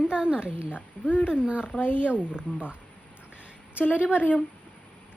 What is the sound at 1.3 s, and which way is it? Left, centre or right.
A woman's voice, right.